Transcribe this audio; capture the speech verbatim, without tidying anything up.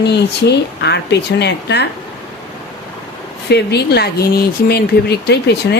নিয়েছি আর পেছনে একটা ফেব্রিক লাগিয়ে নিয়েছি, মেন ফেব্রিকটাই পেছনে।